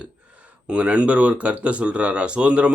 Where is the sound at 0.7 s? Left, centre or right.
Right.